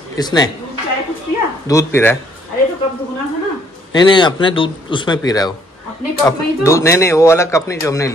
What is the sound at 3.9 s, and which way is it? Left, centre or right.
Speech, centre.